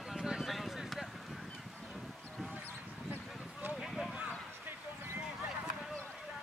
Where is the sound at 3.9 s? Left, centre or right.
Centre.